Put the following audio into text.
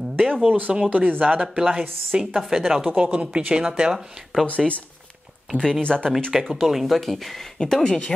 Devolução autorizada pela Receita Federal. Tô colocando um print aí na tela para vocês verem exatamente o que é que eu tô lendo aqui. Então, gente,